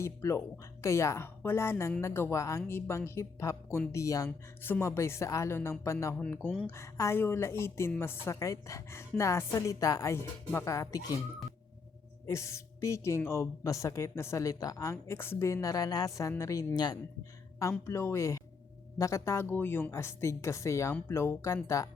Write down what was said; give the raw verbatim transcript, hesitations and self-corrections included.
Flow. Kaya wala nang nagawa ang ibang hip-hop kundi ang sumabay sa alon ng panahon. Kung ayaw laitin, masakit na salita ay makatikim. Speaking of masakit na salita, ang X B naranasan rin yan. Ang flow eh, nakatago yung astig kasi ang flow kanta.